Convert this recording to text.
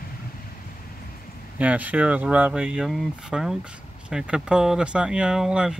Yeah, she was rather young, folks. So you could pull this at your own leisure.